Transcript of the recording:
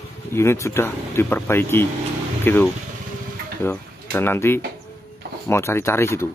Unit sudah diperbaiki gitu ya, dan nanti mau cari-cari gitu.